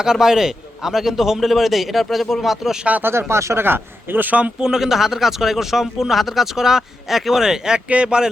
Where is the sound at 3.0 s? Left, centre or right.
Right.